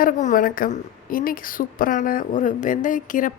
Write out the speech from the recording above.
எல்லாருக்கும் வணக்கம். இன்றைக்கி சூப்பரான ஒரு வெந்தயக்கீரை.